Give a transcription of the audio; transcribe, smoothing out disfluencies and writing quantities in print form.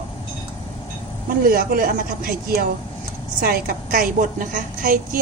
มันเหลือก็เลยเอามาทำไข่เจียว ใส่กับไก่บดนะคะ ไข่เจียว